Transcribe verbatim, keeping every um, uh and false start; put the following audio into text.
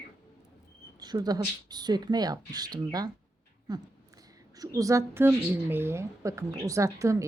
Şurada hafif bir sökme yapmıştım ben. Hı. Şu uzattığım ilmeği, bakın bu uzattığım